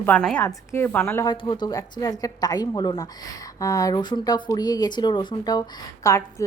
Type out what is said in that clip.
বানাই। আজকে বানালে হয়তো হতো, অ্যাকচুয়ালি আজকে টাইম হলো না। রসুনটাও ফুরিয়ে গেছিলো, রসুনটাও।